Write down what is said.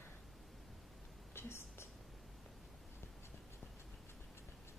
Just.